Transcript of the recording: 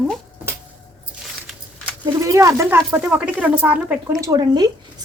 మీకు వీడియో అర్థం కాకపోతే ఒకటికి రెండు సార్లు పెట్టుకుని చూడండి.